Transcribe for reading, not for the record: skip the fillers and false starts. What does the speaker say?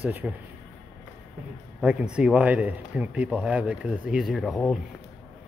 I can see why people have it, because it's easier to hold.